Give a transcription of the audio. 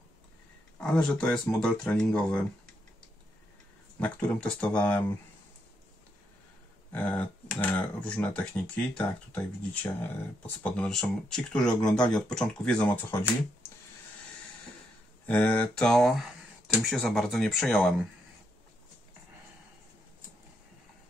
Ale że to jest model treningowy, na którym testowałem różne techniki, tak jak tutaj widzicie pod spodem. Zresztą ci, którzy oglądali od początku, wiedzą, o co chodzi. To tym się za bardzo nie przejąłem.